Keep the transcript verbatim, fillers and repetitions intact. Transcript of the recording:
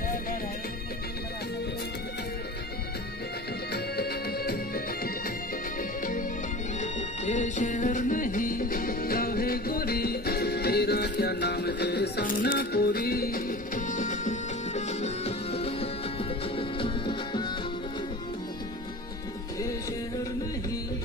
ये शहर नहीं गाँव है गोरी, तेरा क्या नाम है सांगना पोरी। ये शहर नहीं।